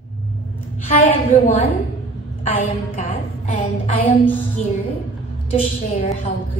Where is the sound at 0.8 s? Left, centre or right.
Left.